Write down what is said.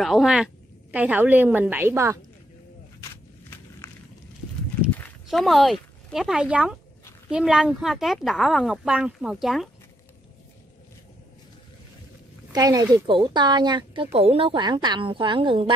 Rộ hoa. Cây thảo liên mình 7 bo. Số 10, ghép hai giống. Kim lân hoa kép đỏ và ngọc băng màu trắng. Cây này thì củ to nha, cái củ nó khoảng tầm khoảng gần.